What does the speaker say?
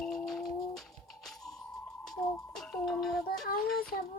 Yok, bu olmadı. Arkadaşlar.